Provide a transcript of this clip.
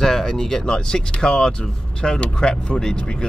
Out and you get like 6 cards of total crap footage because